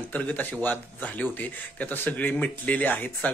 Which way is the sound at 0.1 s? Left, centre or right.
Left.